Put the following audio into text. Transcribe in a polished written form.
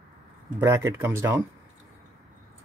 Bracket comes down.